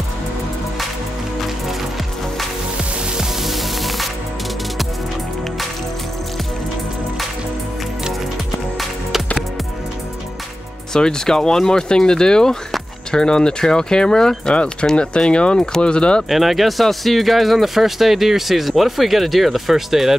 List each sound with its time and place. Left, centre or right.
3.2 s music: centre
10.9 s speech: centre
16.3 s speech: centre